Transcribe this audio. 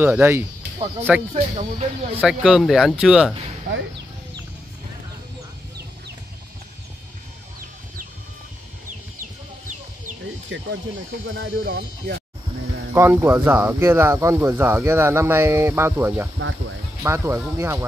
Ở đây xách cơm để ăn trưa. Đấy. Đấy, trẻ con trên này không cần ai đưa đón. Con của dở kia là năm nay bao tuổi nhỉ? 3 tuổi. 3 tuổi cũng đi học à?